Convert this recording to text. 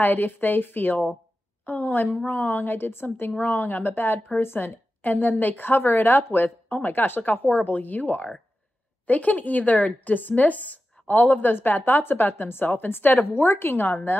If they feel, oh, I'm wrong, I did something wrong, I'm a bad person, and then they cover it up with, oh my gosh, look how horrible you are. They can either dismiss all of those bad thoughts about themselves instead of working on them.